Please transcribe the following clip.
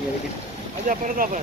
आजा परत.